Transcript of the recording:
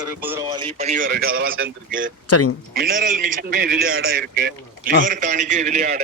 குதிரவாளி, பனிவரகு அதெல்லாம் சேர்ந்துருக்கு. சரிங்க. மினரல் மிக்ஸும் இதுலயே ஆட் ஆயிருக்கு. லிவர் டானிக்கும் இதுலயே ஆட்.